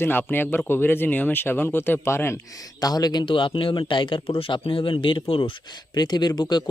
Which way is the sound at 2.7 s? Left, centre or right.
Left.